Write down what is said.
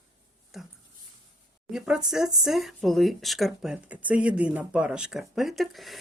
Так. І про це були шкарпетки. Це єдина пара шкарпеток.